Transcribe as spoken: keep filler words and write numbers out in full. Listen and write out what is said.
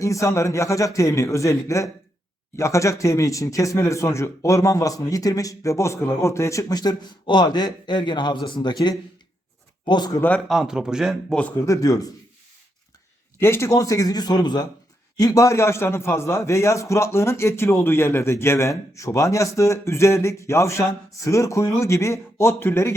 İnsanların yakacak temini, özellikle yakacak temini için kesmeleri sonucu orman vasfını yitirmiş ve bozkırlar ortaya çıkmıştır. O halde Ergene Havzası'ndaki bozkırlar antropojen bozkırdır diyoruz. Geçtik on sekizinci sorumuza. İlkbahar yağışlarının fazla ve yaz kuraklığının etkili olduğu yerlerde geven, çoban yastığı, üzerlik, yavşan, sığır kuyruğu gibi ot türleri